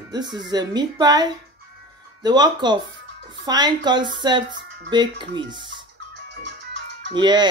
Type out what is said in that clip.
This is a meat pie, the work of Fine Concept Bakeries. Yeah.